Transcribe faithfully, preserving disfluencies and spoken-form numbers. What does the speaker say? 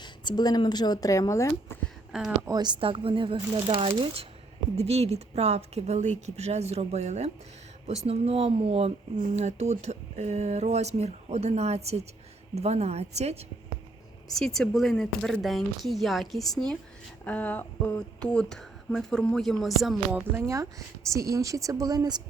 Цибулини ми вже отримали. Ось так вони виглядають. Дві відправки великі вже зробили. В основному тут розмір одинадцять дванадцять. Всі цибулини тверденькі, якісні. Тут ми формуємо замовлення. Всі інші цибулини